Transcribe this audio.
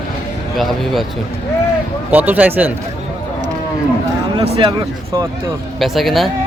গাভী বাছুর কত চাইছেন? 1,70,000। বেচা কিনা?